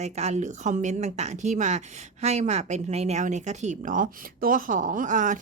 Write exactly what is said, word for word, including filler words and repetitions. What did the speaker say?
กันหรือคอมเมนต์ต่างๆ ที่มาให้มาเป็นในแนว negative เนาะตัวของ